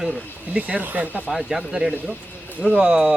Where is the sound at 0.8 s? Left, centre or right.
Right.